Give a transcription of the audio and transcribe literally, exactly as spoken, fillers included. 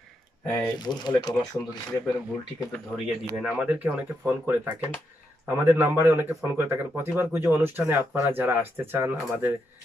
এই, ভুল হলে ক্ষমা সুন্দর দৃষ্টিতে দেখবেন, ভুলটি কিন্তু ধরিয়ে দিবেন। আমাদেরকে অনেকে ফোন করে থাকেন, আমাদের নাম্বারে অনেকে ফোন করে থাকেন। প্রতিবার পুজো অনুষ্ঠানে আপনারা যারা আসতে চান আমাদের।